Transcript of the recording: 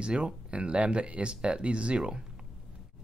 0 and lambda is at least 0.